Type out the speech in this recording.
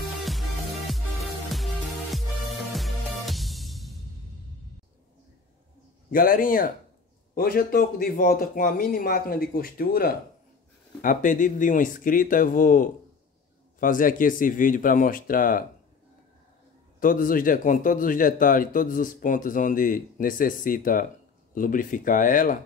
Galerinha, hoje eu tô de volta com a mini máquina de costura. A pedido de uma inscrita, eu vou fazer aqui esse vídeo para mostrar com todos os detalhes, todos os pontos onde necessita lubrificar ela.